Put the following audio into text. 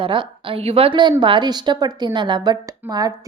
ಥರ. ಇವಾಗಲೂ ಏನು ಭಾರಿ ಇಷ್ಟಪಟ್ಟು ತಿನ್ನಲ್ಲ, ಬಟ್ ಮಾಡ್ತೀನಿ.